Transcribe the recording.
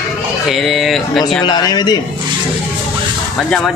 फेरे मौसी बुला रहे हैं विधि। मत जा मत।